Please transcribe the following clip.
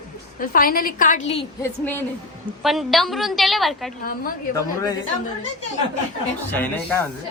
तर फायनली काढली, हेच मेन आहे. पण डमरून त्याला बाहेर काढली. हा, मग हे बघा किती सुंदर आहे. शाई नाही काय म्हणते.